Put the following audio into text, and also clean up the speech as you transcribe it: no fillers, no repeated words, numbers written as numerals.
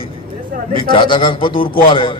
మీకు చేత కాకపోతే ఊరుకోవాలి.